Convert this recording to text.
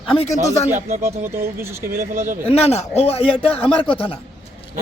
আমি কিন্তু জানি। আপনার কথা মতো অপু বিশ্বাসকে মেরে ফেলা যাবে? না না, ও এটা আমার কথা না।